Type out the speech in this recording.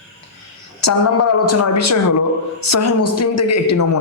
4 নম্বর আলোচনার বিষয় হলো সহিহ মুসলিম থেকে একটি নমুনা।